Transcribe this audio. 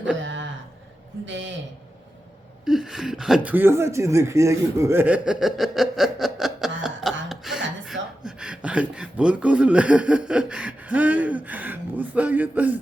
거야. 근데 아, 동영상 찍는데 그 얘기를 왜? 아, 컷 안 했어? 아니, 뭔 컷을 내? 아유, 못 살겠다.